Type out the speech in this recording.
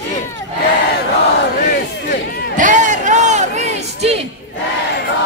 Терористи!